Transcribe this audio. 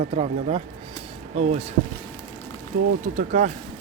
Травня, да? Ось. То тут така.